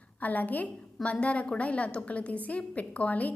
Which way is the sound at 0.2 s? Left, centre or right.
Left.